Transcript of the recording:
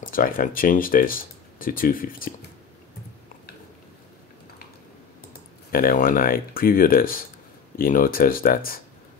So I can change this to 250. And then when I preview this, you notice that